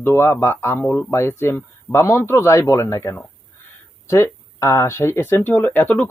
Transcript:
দোয়া বা আমল বা এসএম বা মন্ত্র যাই বলেন না কেন, সেই এসএমটি হলো এতটুকু।